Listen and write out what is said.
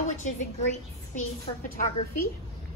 Which is a great space for photography.